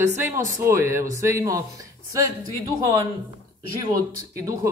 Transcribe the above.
Sve imao svoje, evo, sve imao, sve i duhovan život i.